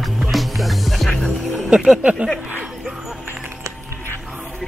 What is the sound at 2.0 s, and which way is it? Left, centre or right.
Speech, right.